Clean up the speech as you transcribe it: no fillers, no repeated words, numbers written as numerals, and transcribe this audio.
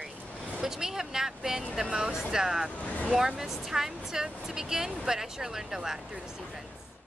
Which may have not been the most warmest time to begin, but I sure learned a lot through the seasons.